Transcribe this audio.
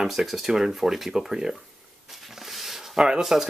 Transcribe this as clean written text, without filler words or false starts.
6 is 240 people per year. All right, let's